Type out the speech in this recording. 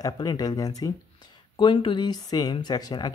Apple Intelligence. Going to the same section.